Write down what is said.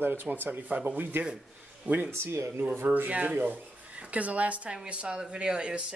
That it's 175, but we didn't. We didn't see a newer version video. Because the last time we saw the video, it was